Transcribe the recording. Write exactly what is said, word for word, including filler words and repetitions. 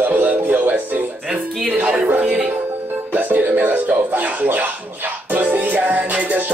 Double F P O S C. Let's get it, let's get it. Let's get it, man. Let's go. Five, one. Pussy ass niggas.